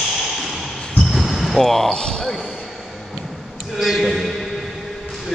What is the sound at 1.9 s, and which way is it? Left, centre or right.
Basketball bounce, centre.